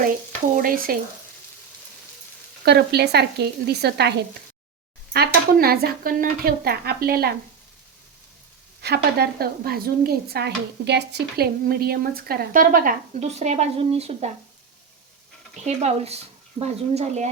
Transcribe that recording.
थोडेसे करपल्यासारखे दिसत आहेत. आता पुन्हा झाकण न ठेवता आपल्याला हा पदार्थ भाजून घ्यायचा आहे. गॅसची फ्लेम मिडियमच करा. तर बघा, दुसऱ्या बाजूंनी सुद्धा हे बाउल्स भाजून झाले.